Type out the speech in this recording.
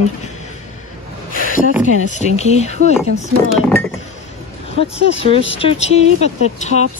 That's kind of stinky. Ooh, I can smell it. What's this, Rooster Tea? But the top